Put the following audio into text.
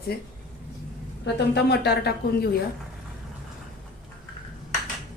प्रथमतः मटार टाकून घेऊया.